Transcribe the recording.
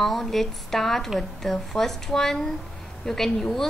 Now let's start with the first one. You can use.